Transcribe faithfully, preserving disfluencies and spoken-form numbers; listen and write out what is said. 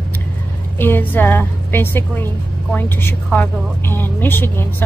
Is uh, basically going to Chicago and Michigan. So.